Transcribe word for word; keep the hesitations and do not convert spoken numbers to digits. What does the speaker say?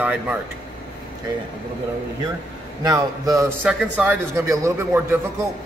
Dyed mark. Okay, a little bit over here. Now, the second side is gonna be a little bit more difficult.